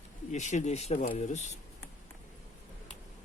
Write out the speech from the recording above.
Yeşil yeşile bağlıyoruz.